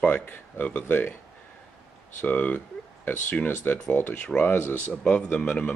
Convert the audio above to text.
Spike over there. So as soon as that voltage rises above the minimum